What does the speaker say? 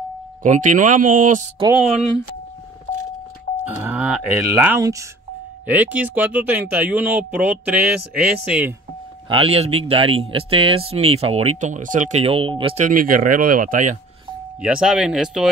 Continuamos con el Launch X431 Pro 3S, alias Big Daddy. Este es mi favorito, es el que yo, este es mi guerrero de batalla. Ya saben, esto